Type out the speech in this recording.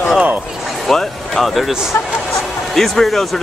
Oh, what? Oh, they're just, these weirdos are